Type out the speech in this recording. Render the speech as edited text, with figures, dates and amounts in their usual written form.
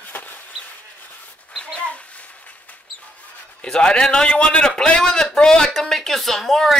He's like, I didn't know you wanted to play with it, bro. I can make you some more.